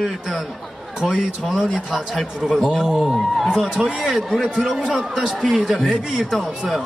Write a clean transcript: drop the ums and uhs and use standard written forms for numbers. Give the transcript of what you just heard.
일단 거의 전원이 다 잘 부르거든요. 그래서 저희의 노래 들어보셨다시피 이제 랩이 일단 없어요.